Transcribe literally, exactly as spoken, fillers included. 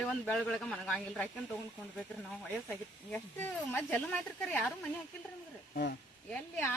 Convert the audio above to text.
ಒಂದ್ ಬೆಳ ಬೆಳಗ ಮನಗಂಗಿಲ್ಲ, ಆಕಿನ್ ತಗೊಂಡ್ ಕೊಂಡ್ಬೇಕ್ರಿ ನಾವು. ವಯಸ್ಸಾಗಿತ್ತು ಎಷ್ಟು ಮತ್ತ್ ಜಲಮ್ ಆಯ್ತ್ರಿ ಕರೆ, ಯಾರು ಮನಿ ಹಾಕಿಲ್ರಿ ನಮ್ಗ್ರಿ. ಹಾಂ. ಎಲ್ಲಿ.